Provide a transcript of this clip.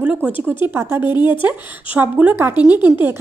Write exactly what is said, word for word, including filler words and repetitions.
কচি কচি পাতা বেরিয়েছে, সবগুলো কাটিংই কিন্তু।